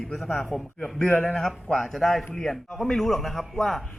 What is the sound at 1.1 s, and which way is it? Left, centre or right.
Speech, left.